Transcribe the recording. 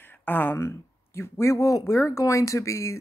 We're going to be